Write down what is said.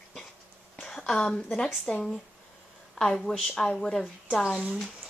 The next thing I wish I would have done.